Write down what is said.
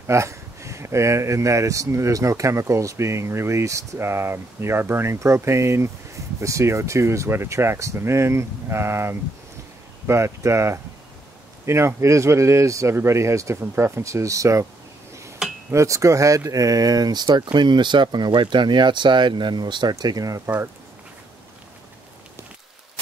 In that there's no chemicals being released. You are burning propane. The CO2 is what attracts them in. But you know, it is what it is. Everybody has different preferences. So let's go ahead and start cleaning this up. I'm going to wipe down the outside and then we'll start taking it apart.